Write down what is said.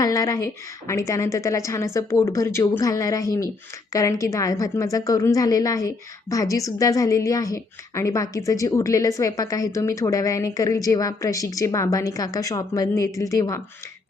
घालणार आहे आणि त्यानंतर त्याला छान असं पोटभर जेवू घालणार आहे मी, कारण की डाळ भात माझा करून झालेला आहे, भाजीसुद्धा झालेली आहे आणि बाकीचं जे उरलेलं स्वयंपाक आहे तो मी थोड्या वेळाने करेल, जेव्हा प्रशिकचे बाबा आणि काका शॉपमधून येतील तेव्हा.